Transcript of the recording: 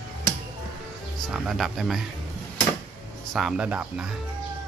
3ระดับได้ไหม3ระดับนะ